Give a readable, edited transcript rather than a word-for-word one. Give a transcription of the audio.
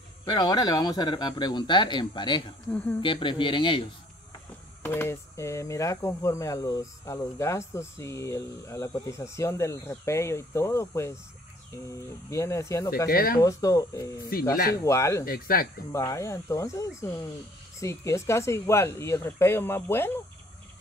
Pero ahora le vamos a preguntar en pareja. ¿Qué prefieren ellos? Pues mira, conforme a los gastos y a la cotización del repello y todo, pues viene siendo casi un costo similar, casi igual. Exacto. Vaya, entonces, sí que es casi igual y el repello más bueno.